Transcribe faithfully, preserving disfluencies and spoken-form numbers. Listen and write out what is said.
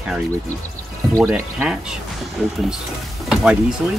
Carry with you. Foredeck hatch opens quite easily.